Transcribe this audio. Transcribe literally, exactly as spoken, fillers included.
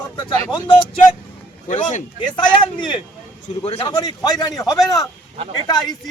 অত্যাচার বন্ধ হচ্ছে এবং এসআইআর নিয়ে শুরু করেছেন। নাগরিক হয়রানি হবে না, এটা ইসি।